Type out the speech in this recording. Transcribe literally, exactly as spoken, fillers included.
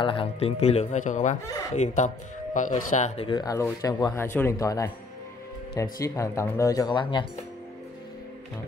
Là hàng tuyển kỹ lưỡng cho các bác yên tâm. Bác ở xa thì cứ alo cho em qua hai số điện thoại này, em ship hàng tận nơi cho các bác nha.